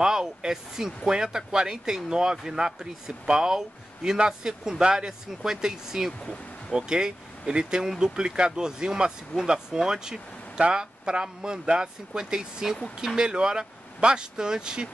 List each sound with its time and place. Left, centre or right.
0.0 s speech: centre